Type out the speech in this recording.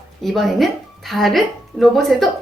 이번에는 다른 로봇에도